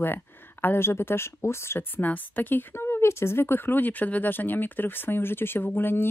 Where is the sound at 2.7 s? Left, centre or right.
Left.